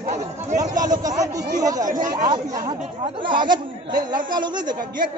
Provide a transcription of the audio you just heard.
लड़का लोग का संतुष्टि हो जाएगा। आप यहाँ दिखा दो। कागज लड़का लोग नहीं देखा गेट।